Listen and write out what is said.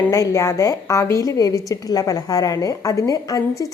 എണ്ണ ഇല്ലാതെ ആവിയിൽ വേവിച്ചിട്ടുള്ള പലഹാരമാണ്. അതിന് 5